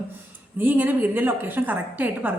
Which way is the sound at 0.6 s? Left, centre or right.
Right.